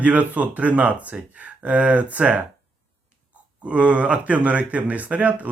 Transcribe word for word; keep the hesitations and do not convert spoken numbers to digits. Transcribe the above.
дев'ятсот тринадцять – це активно-реактивний снаряд.